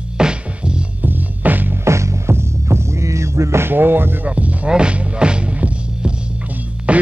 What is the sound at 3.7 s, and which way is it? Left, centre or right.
Speech, right.